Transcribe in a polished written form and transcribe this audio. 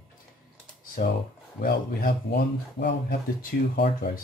So, well, we have one, well, we have the two hard drives.